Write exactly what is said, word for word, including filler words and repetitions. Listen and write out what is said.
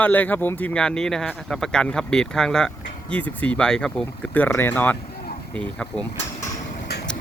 เลยครับผมทีมงานนี้นะฮะรับประกันครับเบสข้างละ ยี่สิบสี่ ใบครับผมกระเตือนแน่นอน นี่ครับผม